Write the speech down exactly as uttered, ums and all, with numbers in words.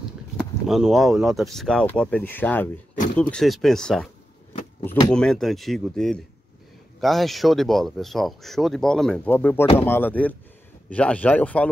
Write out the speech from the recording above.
Manual, nota fiscal, cópia de chave, tem tudo que vocês pensar. Os documentos antigos dele. O carro é show de bola, pessoal. Show de bola mesmo. Vou abrir o porta-mala dele. Já já eu falo.